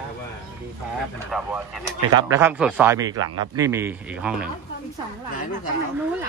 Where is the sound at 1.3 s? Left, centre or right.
Centre.